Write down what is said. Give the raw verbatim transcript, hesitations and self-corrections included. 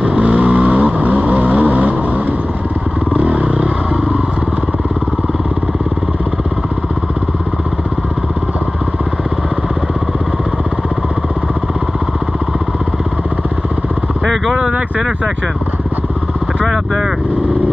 Here, go to the next intersection. It's right up there.